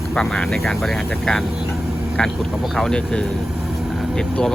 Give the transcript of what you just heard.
ความอ่านในการบริหารจัดการ การขุดของพวกเขาเนี่ยคือ ติดตัว